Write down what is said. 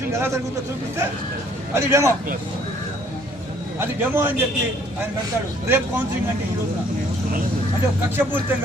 ఎలా జరుగుతుందో చూపిస్తే అది డెమో, అది డెమో అని చెప్పి ఆయన పెడతాడు. రేపు కౌన్సిలింగ్ అంటే ఈ రోజున అంటే కక్షపూరితంగా.